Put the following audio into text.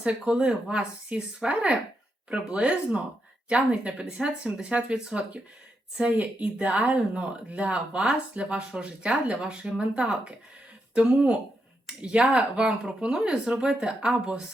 Це коли у вас всі сфери приблизно тягнуть на 50-70%. Це є ідеально для вас, для вашого життя, для вашої менталки. Тому я вам пропоную зробити або